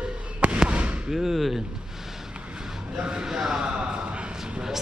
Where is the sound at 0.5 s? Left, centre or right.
Right.